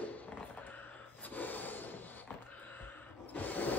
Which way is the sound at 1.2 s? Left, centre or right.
Left.